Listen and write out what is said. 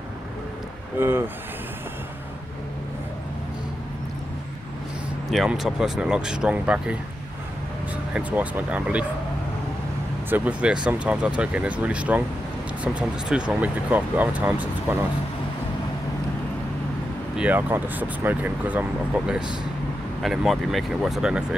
Yeah, I'm the type of person that likes strong baccy, hence why I smoke Amberleaf. So with this, sometimes I take it and it's really strong. Sometimes it's too strong, making me cough, but other times it's quite nice. But yeah, I can't just stop smoking because I've got this, and it might be making it worse. I don't know if it